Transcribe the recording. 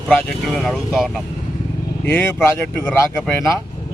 ప్రాజెక్టులను అడుగుతూ ఉన్నాం. ఏ ప్రాజెక్టుకు రాకపోయినా.